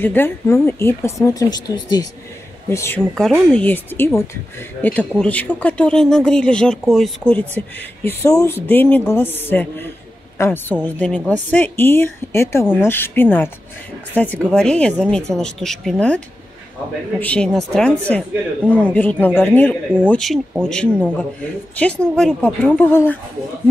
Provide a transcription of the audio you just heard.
Да, ну и посмотрим, что здесь. Здесь еще макароны есть. И вот эта курочка, которая на гриле, жаркое из курицы. И соус деми-глассе. Соус деми-глассе. И это у нас шпинат. Кстати говоря, я заметила, что шпинат вообще иностранцы, ну, берут на гарнир очень-очень много. Честно говорю, попробовала.